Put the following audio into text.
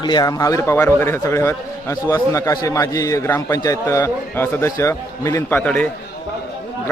महावीर पवार वगैरे हे सगळे आहेत. सुहास नकाशे, माजी ग्रामपंचायत सदस्य मिलिंद पातडे.